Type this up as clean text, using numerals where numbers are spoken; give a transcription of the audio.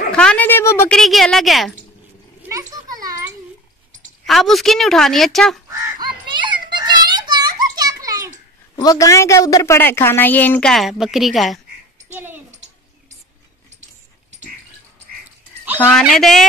खाने दे, वो बकरी की अलग है। आप उसकी नहीं उठानी। अच्छा वो गाय का उधर पड़ा है खाना, ये इनका है, बकरी का है। खाने दे।